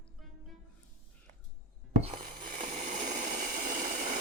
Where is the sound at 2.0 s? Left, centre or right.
Right.